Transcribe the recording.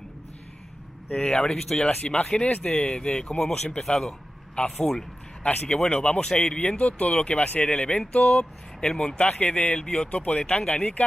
Habréis visto ya las imágenes de cómo hemos empezado a full. Así que bueno, vamos a ir viendo todo lo que va a ser el evento, el montaje del biotopo de Tanganica.